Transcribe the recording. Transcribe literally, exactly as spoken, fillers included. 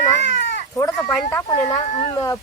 ना थोडंसं पाणी टाकून आहे ना. म,